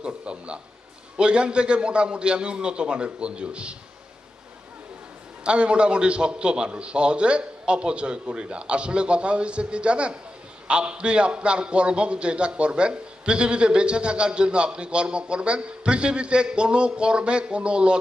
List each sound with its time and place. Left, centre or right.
0.0 s a sound: right
1.1 s a man's voice: right
5.4 s a man's voice: right